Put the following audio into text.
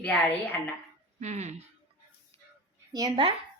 ಬ್ಯಾಳಿ ಅನ್ನ. ಏನ್ ಬಾ?